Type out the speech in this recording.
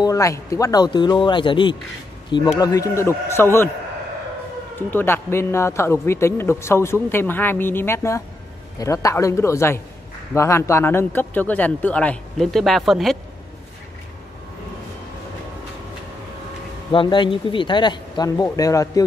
Này từ bắt đầu từ lô này trở đi thì Mộc Lâm Huy chúng tôi đục sâu hơn. Chúng tôi đặt bên thợ đục vi tính đục sâu xuống thêm 2 mm nữa để nó tạo lên cái độ dày và hoàn toàn là nâng cấp cho cái dàn tựa này lên tới 3 phân hết. Vâng, đây như quý vị thấy đây, toàn bộ đều là tiêu.